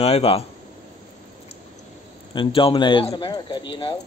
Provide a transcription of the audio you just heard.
Over and dominated Latin America, do you know?